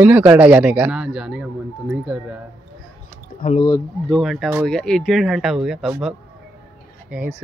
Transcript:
नहीं कर रहा जाने का? ना, जाने का मन तो नहीं कर रहा है। हम लोग को 2 घंटा हो गया, 1-1.5 घंटा हो गया लगभग यहीं से।